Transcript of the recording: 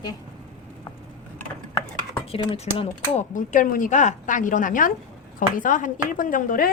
예. 기름을 둘러놓고 물결 무늬가 딱 일어나면 거기서 한 1분 정도를.